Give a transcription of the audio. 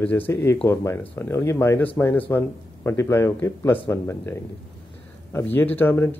वजह से एक और -1 है और ये -1 मल्टीप्लाई होके +1 बन जाएंगे। अब ये डिटर्मिनेंट।